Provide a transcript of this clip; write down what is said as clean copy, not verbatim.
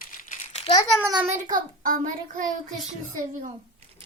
Zaten ben Amerika ülkesini seviyorum.